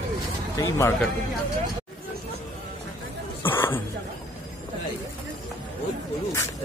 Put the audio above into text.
এই মার্কেট।